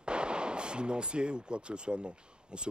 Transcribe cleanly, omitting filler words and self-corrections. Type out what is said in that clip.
financier ou quoi que ce soit, non. On se